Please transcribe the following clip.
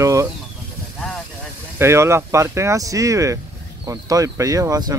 Pero ellos las parten así, ve. Con todo el pellejo hacen.